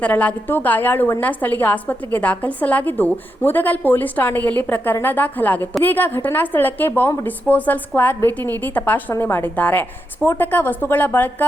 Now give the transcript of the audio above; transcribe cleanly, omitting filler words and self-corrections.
ತರಲಾಗಿತ್ತು. ಗಾಯಾಳುವನ್ನ ಸ್ಥಳೀಯ ಆಸ್ಪತ್ರೆಗೆ ದಾಖಲಿಸಲಾಗಿದ್ದು, ಮುದಗಲ್ ಪೊಲೀಸ್ ಠಾಣೆಯಲ್ಲಿ ಪ್ರಕರಣ ದಾಖಲಾಗಿತ್ತು. ಇದೀಗ ಘಟನಾ ಸ್ಥಳಕ್ಕೆ bomb disposal squad ಭೇಟಿ ನೀಡಿ ತಪಾಸಣೆ ಮಾಡಿದ್ದಾರೆ. ಸ್ಫೋಟಕ ವಸ್ತುಗಳ ಬಳಿಕ.